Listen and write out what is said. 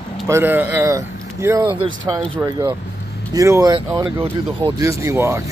But, you know, there's times where I go, you know what, I want to go do the whole Disney walk.